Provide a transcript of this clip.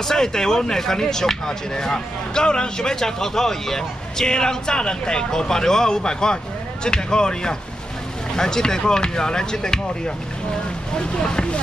细地温的，共你上价一个啊！够人想欲食土土鱼的，一个人炸两块，500就500块，这块予你啊！来，这块予你啊！来，这块予你啊！。